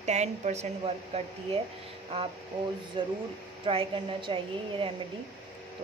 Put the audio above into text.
10% work करती है। आपको ज़रूर ट्राई करना चाहिए ये रेमेडी। तो।